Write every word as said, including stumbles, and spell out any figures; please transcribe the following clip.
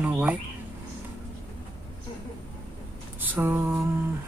Know why. So.